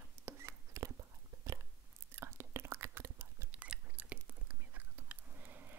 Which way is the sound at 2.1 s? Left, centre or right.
Right.